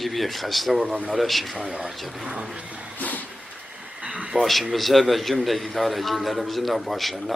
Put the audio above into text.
Gibi hasta olanlara şifa-i acili. Başımıza ve cümle idarecilerimizin de başlarına.